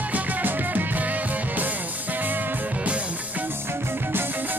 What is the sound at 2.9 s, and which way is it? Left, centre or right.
Music, right.